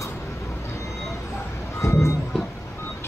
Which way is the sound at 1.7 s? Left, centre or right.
Left.